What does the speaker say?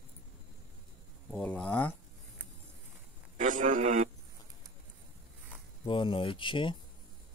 Olá. Boa noite.